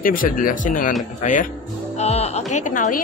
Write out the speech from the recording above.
Ini bisa dijelasin dengan saya. Oke, kenalin,